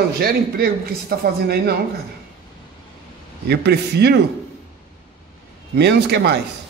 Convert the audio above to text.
Gera emprego porque você tá fazendo aí, não, cara. Eu prefiro menos que mais.